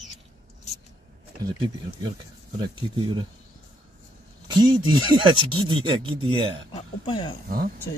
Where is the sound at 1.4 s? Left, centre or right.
Centre.